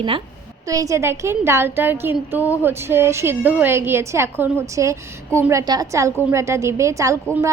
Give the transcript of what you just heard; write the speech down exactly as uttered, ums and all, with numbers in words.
না। তো এই যে দেখেন, ডালটার কিন্তু হচ্ছে সিদ্ধ হয়ে গিয়েছে। এখন হচ্ছে কুমড়াটা, চাল কুমড়াটা দিবে। চাল কুমড়া।